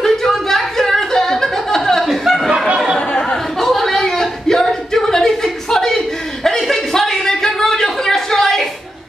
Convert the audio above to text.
Are you doing back there then? Hopefully you aren't doing anything funny. Anything funny that could ruin you for the rest of your life.